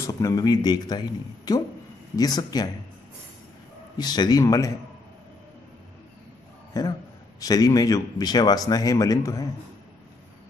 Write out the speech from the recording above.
स्वप्न में भी देखता ही नहीं। क्यों? ये सब क्या है? ये शरीर मल है, है ना? शरीर में जो विषय वासना है मलिन तो है।